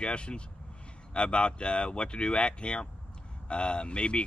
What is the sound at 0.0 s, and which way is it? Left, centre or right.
Speech, left.